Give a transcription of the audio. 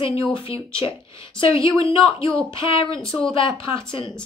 In your future. So you are not your parents or their patterns.